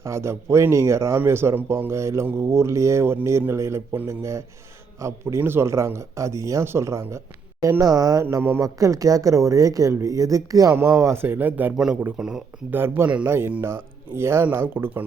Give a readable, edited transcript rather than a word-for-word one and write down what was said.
அதை போய் நீங்கள் ராமேஸ்வரம் போங்க, இல்லை உங்கள் ஊர்லேயே ஒரு நீர்நிலையில் பண்ணுங்க அப்படின்னு சொல்கிறாங்க. அது ஏன் சொல்கிறாங்க? ஏன்னா நம்ம மக்கள் கேட்குற ஒரே கேள்வி, எதுக்கு அமாவாசையில் தர்ப்பணம் கொடுக்கணும்? தர்ப்பணம்னா என்ன? ஏன் நான் கொடுக்கணும்?